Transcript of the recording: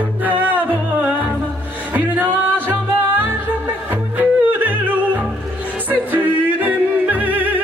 La bohème, il n'a jamais, jamais connu de loi. Si tu n'aimais.